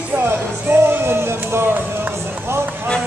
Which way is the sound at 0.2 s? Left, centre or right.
Right.